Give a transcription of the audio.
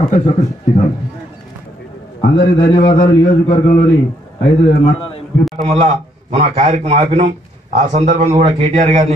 అందరికీ ధన్యవాదాలు. నియోజకవర్గంలోని 5 మండలాల ఎంపీ వల్ల మన కార్యక్రమం ఆపినాం. ఆ సందర్భంగా కూడా కేటీఆర్ గారిని.